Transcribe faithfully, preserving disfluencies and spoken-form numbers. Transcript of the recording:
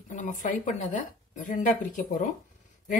இப்போ நம்ம ஃப்ரை பண்ணதை ரெண்டாக பிரிக்க போகிறோம்.